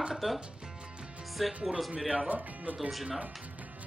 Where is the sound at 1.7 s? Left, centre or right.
Centre.